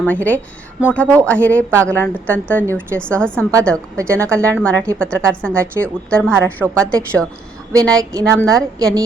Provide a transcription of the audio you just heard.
अहिरे, मोठाभाऊ अहिरे, बागलाण वृत्तांत न्यूजचे सहसंपादक व जनकल्याण मराठी पत्रकार संघाचे उत्तर महाराष्ट्र उपाध्यक्ष विनायक इनामदार यांनी.